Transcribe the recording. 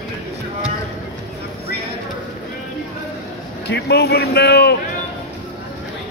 Keep moving him now.